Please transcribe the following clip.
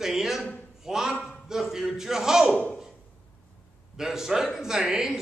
What the future holds. There are certain things.